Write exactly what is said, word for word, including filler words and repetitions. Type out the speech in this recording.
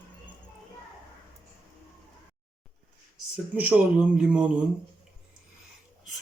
Sıkmış olduğum limonun.